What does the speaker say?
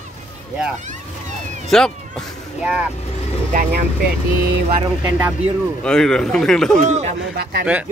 Ya. Siap. Ya, udah nyampe di warung Tenda Biru. Oh iya, Tenda Biru. Udah mau bakar.